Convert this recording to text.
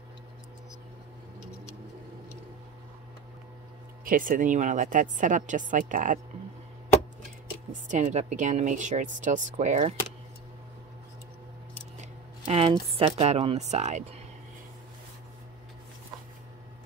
Okay, so then you want to let that set up just like that. And stand it up again to make sure it's still square. And set that on the side.